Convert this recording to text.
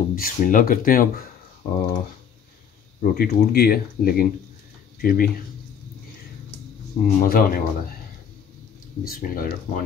बिस्मिल्लाह करते हैं। अब रोटी टूट गई है लेकिन फिर भी मज़ा आने वाला है। बिस्मिल्लाहिर्रहमानिर्रहीम।